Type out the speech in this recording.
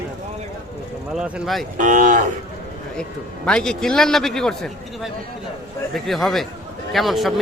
ভালো আছেন ভাই? একটু ভাই কি কিনলেন না বিক্রি করছেন? বিক্রি হবে। কেমন সব?